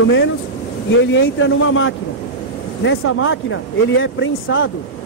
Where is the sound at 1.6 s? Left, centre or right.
Left.